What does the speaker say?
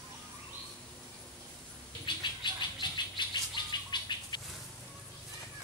(no speech)